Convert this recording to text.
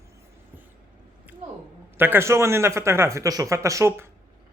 Ну, Так а що вони на фотографії? То що, фотошоп?